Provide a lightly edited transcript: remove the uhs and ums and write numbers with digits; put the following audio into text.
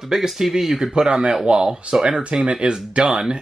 The biggest TV you could put on that wall, so entertainment is done.